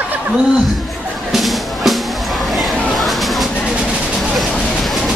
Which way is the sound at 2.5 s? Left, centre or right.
Centre.